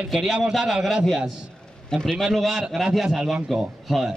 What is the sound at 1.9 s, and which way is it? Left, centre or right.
Speech, centre.